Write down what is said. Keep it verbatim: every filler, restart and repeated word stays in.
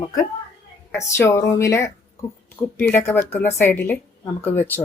നമുക്ക് സ്റ്റോർ റൂമിലെ കുപ്പിയുടെ ഒക്കെ വെക്കുന്ന സൈഡിൽ നമുക്ക് വെച്ചു.